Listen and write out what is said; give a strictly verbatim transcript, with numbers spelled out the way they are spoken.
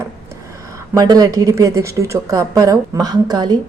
మండల టీడీపీ అధ్యక్షుడు చొక్కా అప్పారావు, మహంకాళి.